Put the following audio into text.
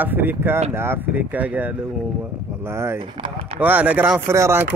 Africa, l'Africa قالوا والله. Voilà, grand frère.